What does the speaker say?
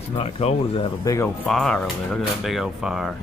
It's not cold as they have a big old fire over there. Look at that big old fire.